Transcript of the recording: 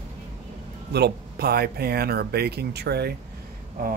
Little pie pan or a baking tray.